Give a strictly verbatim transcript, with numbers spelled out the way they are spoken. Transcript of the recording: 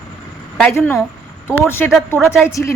তাই জন্য তোর সেটা তোরা চাইছিলি।